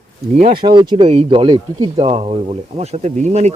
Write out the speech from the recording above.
নিয়ে আসা হয়েছিল এই দলে টিকিট দেওয়া হবে বলে, আমার সাথে বেইমানি।